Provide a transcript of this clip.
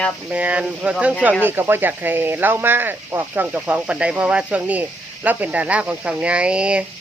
แม่นเพราะทั้งช่วงนี้ก็บ่อยากให้เรามาออกช่องเจ้าของปานใดเพราะว่าช่วงนี้เราเป็นดาราของช่องใหญ่